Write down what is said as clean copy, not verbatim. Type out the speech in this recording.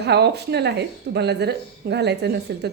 हा ऑप्शनल आहे, तुम्हाला जर घालायचं नसेल तर.